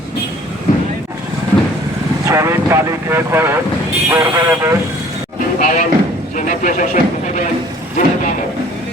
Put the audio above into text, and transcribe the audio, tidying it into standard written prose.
শ্রমিক মালিক এক হয়ে গড়ব দেশ। আওয়াল জেলা প্রশাসক মহোদয়, জেলা।